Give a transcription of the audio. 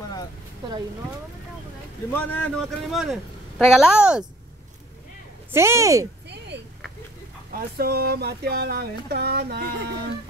Pero ahí no me tengo. Limones, ¿no va a querer limones? ¿Regalados? Sí. Sí. Asómate a la ventana.